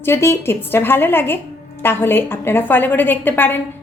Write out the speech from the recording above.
যদি টিপসটা ভালো লাগে তাহলে আপনারা ফলো করে দেখতে পারেন।